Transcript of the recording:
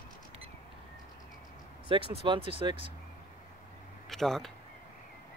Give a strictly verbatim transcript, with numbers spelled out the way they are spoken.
sechsundzwanzig sechs. Stark.